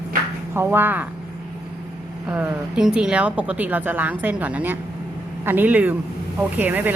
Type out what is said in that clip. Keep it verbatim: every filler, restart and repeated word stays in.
เพราะว่า เออจริง ๆ แล้วปกติเราจะล้างเส้นก่อนนะเนี่ย อันนี้ลืม โอเคไม่เป็นไร